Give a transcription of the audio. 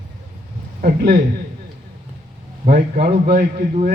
એટલે ભાઈ કાળુભાઈ કીધું.